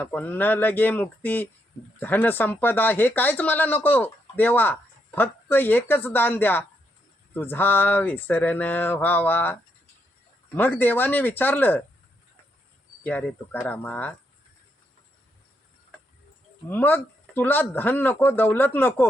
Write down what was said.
नको, न लगे मुक्ती, धन संपदा हे काहीच मला नको देवा, फक्त एकच दान द्या, तुझा विसर न व्हावा. मग देवाने विचारलं की अरे तुकारामा, मग तुला धन नको, दौलत नको.